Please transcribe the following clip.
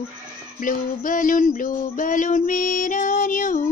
Blue balloon, blue balloon, where are you?